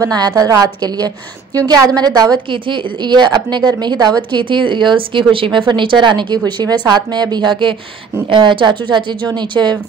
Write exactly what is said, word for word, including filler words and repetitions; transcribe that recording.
बनाया था रात के लिए, क्योंकि आज मैंने दावत की थी, ये अपने घर में ही दावत की थी उसकी खुशी में, फर्नीचर आने की खुशी में। साथ में अबीहा के चाचू चाची जो नीचे।